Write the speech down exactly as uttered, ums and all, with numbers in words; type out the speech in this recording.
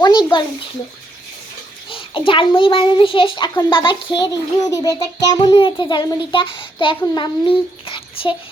অনেক গরম ছিল। ঝালমুড়ি বানানো শেষ, এখন বাবা খেয়ে রিভিউ দিবে এটা কেমন হয়েছে ঝালমুড়িটা। তো এখন মাম্মি খাচ্ছে।